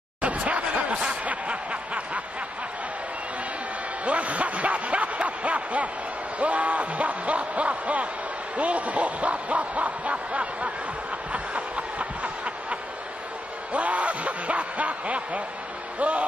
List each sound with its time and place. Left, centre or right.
0.2 s a sound: right
1.2 s snicker: right
4.0 s a sound: right
11.3 s train: right
13.7 s snicker: right
16.0 s music: right